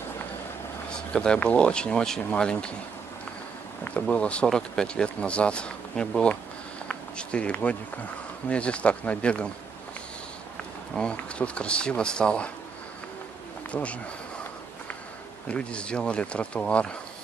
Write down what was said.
Когда я был очень-очень маленький. Это было 45 лет назад. Мне было 4 годика. Но я здесь так набегом. О, как тут красиво стало. Тоже люди сделали тротуар.